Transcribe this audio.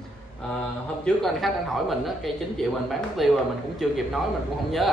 Hôm trước có anh khách anh hỏi mình á, cây 9 triệu mình bán mất tiêu rồi, mình cũng chưa kịp nói, mình cũng không nhớ.